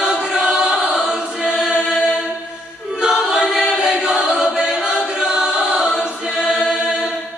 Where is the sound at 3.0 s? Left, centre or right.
Centre.